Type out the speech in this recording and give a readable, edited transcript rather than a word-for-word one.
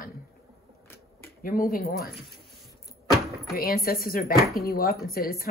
You're moving on. Your ancestors are backing you up and said it's